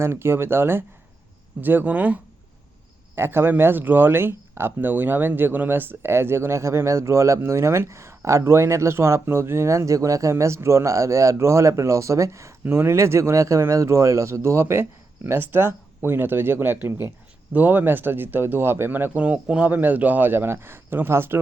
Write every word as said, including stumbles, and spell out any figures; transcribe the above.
কী হবে তাহলে? যে কোনো এক হাফে ম্যাচ ড্র হলেই আপনি উইন হবেন। যে কোনো ম্যাচ, যে কোনো এক হাফে ম্যাচ ড্র হলে আপনি উইন হবেন। আর draw in at least one আপনি যদি নেন, যে কোনো এক হাফে ম্যাচ ড্র না ড্র হলে আপনি লস হবে। নো নিলে যে কোনো এক হাফে ম্যাচ ড্র হলে লস হবে। দু হাফে ম্যাচটা উইন হতে হবে, যে কোনো এক টিমকে দু হাফে ম্যাচটা জিততে হবে। দু হাফে মানে কোনো কোনোভাবে ম্যাচ ড্র হওয়া যাবে না। তখন ফার্স্ট।